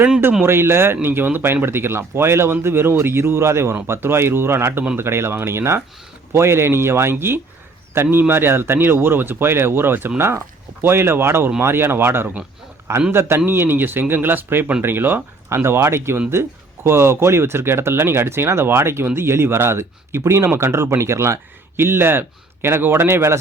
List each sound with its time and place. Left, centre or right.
0.4 s speech: right
21.0 s speech: right
21.8 s speech: right